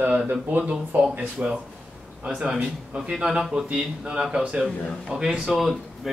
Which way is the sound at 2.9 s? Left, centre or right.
Centre.